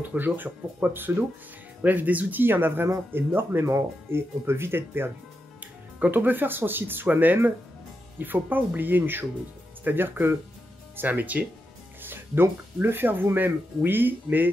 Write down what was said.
L'autre jour sur pourquoi pseudo. Bref, des outils, il y en a vraiment énormément et on peut vite être perdu. Quand on veut faire son site soi-même, il faut pas oublier une chose, c'est-à-dire que c'est un métier. Donc le faire vous-même, oui, mais